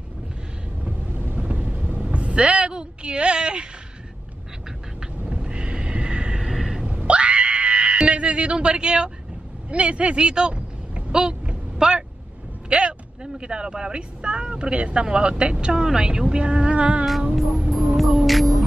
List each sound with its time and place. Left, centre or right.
1.4 s a sound: right
5.4 s neigh: right
6.4 s a sound: centre
6.8 s screaming: right
9.7 s speech: right
11.1 s vehicle: right
12.6 s speech: right
17.4 s music: centre